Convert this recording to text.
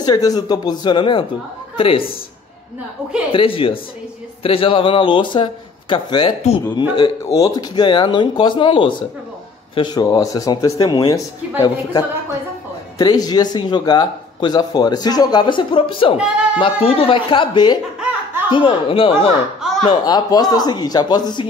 Certeza do teu posicionamento? Três. Não, o quê? 3 dias. 3 dias. 3 dias lavando a louça, café, tudo. Outro que ganhar não encosta na louça. Tá bom. Fechou, ó, vocês são testemunhas. Eu vou Que vai ter que ficar jogar coisa fora. 3 dias sem jogar coisa fora. Se jogar vai ser por opção. Não, mas tudo vai caber. Tudo não. Não, a aposta é o seguinte, a aposta é o seguinte.